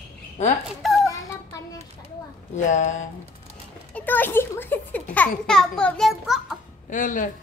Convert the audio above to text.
Ha? Itu dalam panas kat luar. Ya. Itu dia masa tak lama dia kok. Alah.